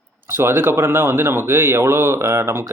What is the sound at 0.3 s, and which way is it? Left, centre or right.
A man's voice, right.